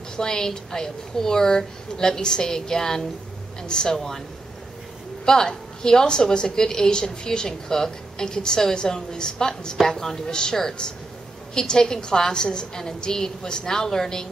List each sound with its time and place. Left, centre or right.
0.2 s a woman's voice: centre
5.2 s a woman's voice: centre